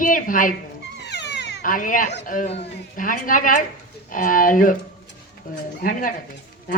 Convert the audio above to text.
ভাই বোন। আর এরা ধানঘাটার ধানঘাটাতে।